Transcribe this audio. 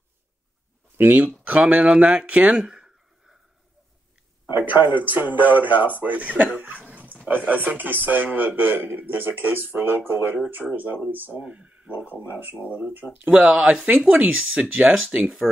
Can you comment on that, Ken? I kind of tuned out halfway through. I think he's saying that there's a case for local literature. Is that what he's saying? Local national literature? Well, I think what he's suggesting,